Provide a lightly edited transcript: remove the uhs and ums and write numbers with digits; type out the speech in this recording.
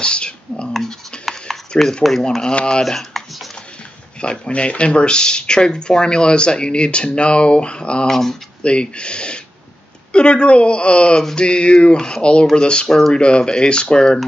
3 to the 41 odd, 5.8. Inverse trig formulas that you need to know. The integral of du all over the square root of a squared.